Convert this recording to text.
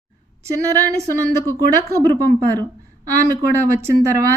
చిన్నరాణి సునందకు కూడా కబురు పంపారు. ఆమె కూడా వచ్చిన తర్వాత.